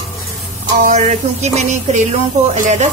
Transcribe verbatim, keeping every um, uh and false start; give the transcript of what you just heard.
और क्योंकि मैंने करेलों को अलहदा।